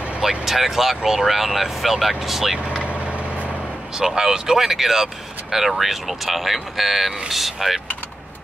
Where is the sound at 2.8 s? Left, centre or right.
Right.